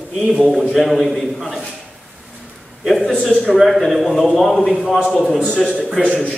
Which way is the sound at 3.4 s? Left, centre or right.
Centre.